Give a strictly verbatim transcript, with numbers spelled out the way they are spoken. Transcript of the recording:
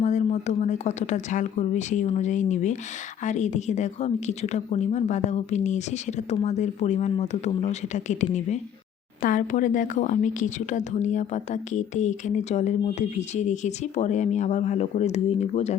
তোমাদের মতো মানে কতটা ঝাল করবে সেই অনুযায়ী নেবে। আর এদিকে দেখো আমি কিছুটা পরিমাণ বাঁধাকপি নিয়েছি, সেটা তোমাদের পরিমাণ মতো তোমরাও সেটা কেটে নেবে। তারপরে দেখো আমি কিছুটা ধনিয়া পাতা কেটে এখানে জলের মধ্যে ভিজিয়ে রেখেছি, পরে আমি আবার ভালো করে ধুয়ে নিব।